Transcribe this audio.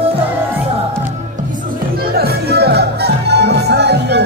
Y sus lindas hijas, Rosario.